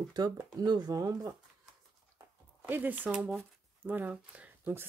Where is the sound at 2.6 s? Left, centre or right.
Right.